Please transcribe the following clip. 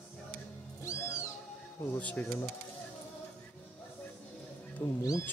Eu vou chegando. Tem um monte.